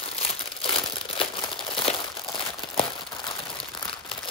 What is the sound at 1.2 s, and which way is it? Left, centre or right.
Crumpling, centre.